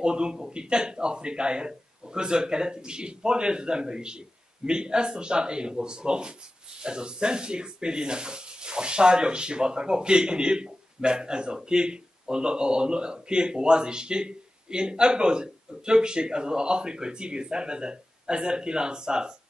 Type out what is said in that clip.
Adunk, aki tett Afrikáért, a közel-kelet, és így az emberiség. Mi ezt most én hoztam, ez a Saint-Exupérynek a sárga sivatag, a kék nép, mert ez a kék, a kép oázis kék. Én ebből a többség, ez az afrikai civil szervezet 1900.